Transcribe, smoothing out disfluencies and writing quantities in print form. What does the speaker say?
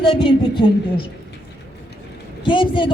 Bir bütündür. Gebze'de.